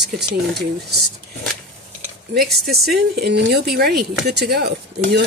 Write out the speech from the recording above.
Continue to mix this in, and then you'll be ready. You're good to go. And you'll